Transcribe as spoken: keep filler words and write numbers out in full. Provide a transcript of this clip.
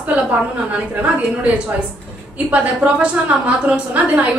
பாடணும்னு நான் நினைக்கிறேன்னா அது என்னுடைய சாய்ஸ். இப்போ அதை ப்ரொஃபஷனல் நான் மாத்தணும்னு சொன்னா தென் ஐ.